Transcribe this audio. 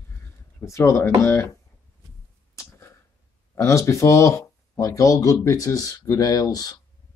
We throw that in there. And as before, like all good bitters, good ales,